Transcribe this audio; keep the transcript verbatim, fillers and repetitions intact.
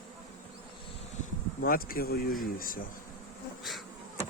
Матки ройові, все.